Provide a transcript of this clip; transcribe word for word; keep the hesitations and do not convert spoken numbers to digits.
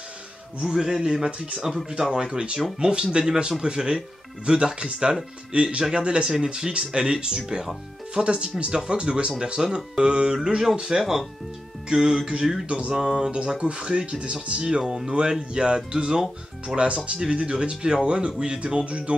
Vous verrez les Matrix un peu plus tard dans la collection. Mon film d'animation préféré, The Dark Crystal, et j'ai regardé la série Netflix, elle est super. Fantastic Mister Fox de Wes Anderson, euh, Le Géant de Fer, que, que j'ai eu dans un, dans un coffret qui était sorti en Noël il y a deux ans pour la sortie D V D de Ready Player One, où il était vendu donc.